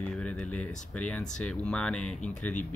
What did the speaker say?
Vivere delle esperienze umane incredibili.